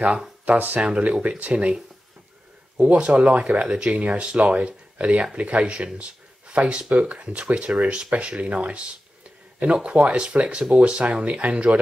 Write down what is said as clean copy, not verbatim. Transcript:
Does sound a little bit tinny. Well, what I like about the Genieo Slide are the applications. Facebook and Twitter are especially nice. They're not quite as flexible as, say, on the Android.